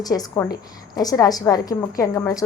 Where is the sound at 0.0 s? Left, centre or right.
Centre.